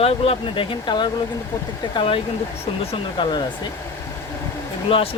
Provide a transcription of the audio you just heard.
কালারগুলো আপনি দেখেন, কালারগুলো কিন্তু প্রত্যেকটা কালারই কিন্তু খুব সুন্দর সুন্দর কালার আছে। এগুলো আসলে।